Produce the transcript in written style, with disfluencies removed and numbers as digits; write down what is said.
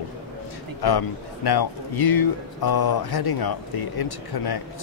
Now, you are heading up the Interconnect